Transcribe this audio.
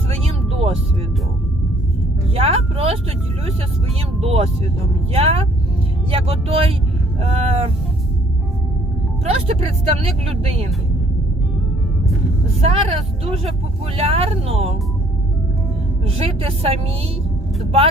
Своїм досвідом. Я просто ділюся своїм досвідом. Я як отой просто представник людини. Зараз дуже популярно жити самій, дбати.